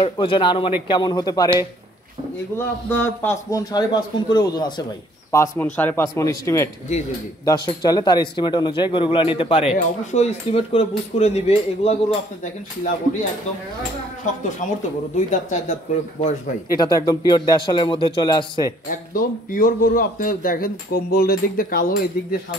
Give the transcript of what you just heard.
ওজন আনুমানিক কেমন হতে পারে? এগুলো আপনার 5 মণ 5.5 মণ করে ওজন আছে ভাই। 5 মণ 5.5 মণ এস্টিমেট। জি জি জি। দর্শক চলে তার এস্টিমেট অনুযায়ী গরুগুলো নিতে পারে। হ্যাঁ, অবশ্যই এস্টিমেট করে বুঝ করে নিবে। এগুলা গরু আপনি দেখেন শিলা বডি একদম শক্ত সামর্থ্য গরু, 2 দাঁত 4 দাঁত করে বয়স ভাই। এটা তো একদম পিওর দেশালের মধ্যে চলে আসছে। একদম পিওর গরু। আপনি দেখেন কম্বলের দিক দিয়ে কালো, এদিক দিয়ে সাদা।